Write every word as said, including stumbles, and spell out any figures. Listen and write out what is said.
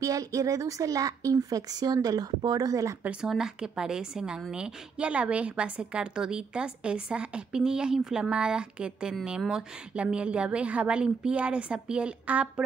Piel y reduce la infección de los poros de las personas que padecen acné y a la vez va a secar toditas esas espinillas inflamadas que tenemos. La miel de abeja va a limpiar esa piel a